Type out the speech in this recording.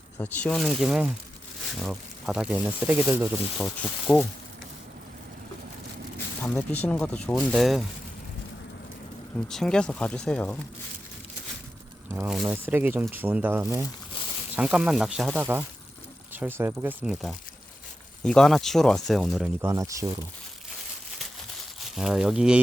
그래서 치우는 김에 바닥에 있는 쓰레기들도 좀 더 줍고, 담배 피시는 것도 좋은데 좀 챙겨서 가주세요. 오늘 쓰레기 좀 주운 다음에 잠깐만 낚시하다가 철수해 보겠습니다. 이거 하나 치우러 왔어요. 오늘은 이거 하나 치우러. 여기.